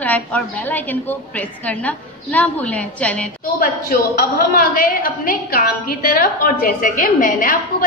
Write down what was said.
और bell icon को press करना ना भूलें। चलें तो बच्चों, अब हम आ गए अपने काम की तरफ और जैसे कि मैंने आपको